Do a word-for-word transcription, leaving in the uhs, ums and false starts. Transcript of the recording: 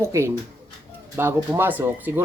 Pukin bago pumasok, siguro.